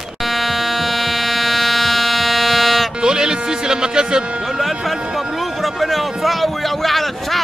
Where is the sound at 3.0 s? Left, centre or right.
Right.